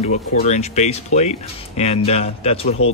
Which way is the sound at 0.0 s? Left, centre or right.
Centre.